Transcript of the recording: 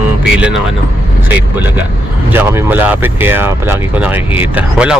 Pila ng ano, sa Eat Bulaga. Diyan kami malapit kaya palagi ko nakikita. Wala.